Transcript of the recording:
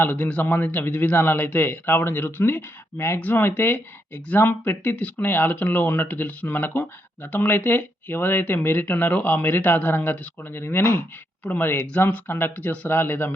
దీనికి సంబంధించిన విధి విధానాలు అయితే రావడం జరుగుతుంది. మ్యాక్సిమం అయితే ఎగ్జామ్ పెట్టి తీసుకునే ఆలోచనలో ఉన్నట్టు తెలుస్తుంది మనకు. గతంలో అయితే ఎవరైతే మెరిట్ ఉన్నారో ఆ మెరిట్ ఆధారంగా తీసుకోవడం జరిగింది. కానీ ఇప్పుడు మరి ఎగ్జామ్స్ కండక్ట్ చేస్తారా లేదా?